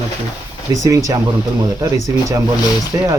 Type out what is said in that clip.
Receiving chamber ఉంటుంది. మొదట receiving ఛాంబర్లో వేస్తే.